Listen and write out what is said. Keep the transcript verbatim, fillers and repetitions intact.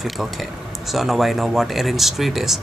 Click OK. So now I know what Erin Street is.